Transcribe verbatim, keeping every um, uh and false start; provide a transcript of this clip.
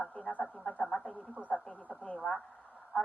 สังเกนะสัตถิงปัญจมัตตหิภิกขุสัตเตหิสเพวะ